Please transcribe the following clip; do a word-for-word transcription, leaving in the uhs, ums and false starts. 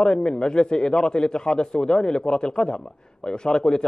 من مجلس إدارة الاتحاد السوداني لكرة القدم. ويشارك.